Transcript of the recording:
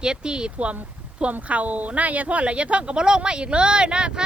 7 ที่ท่วมเขาหน้ายายท่อนแล้วยายท่อนก็บ่ลงมาอีกเลยนะท